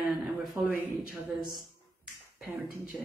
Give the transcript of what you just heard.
And we're following each other's parenting journey.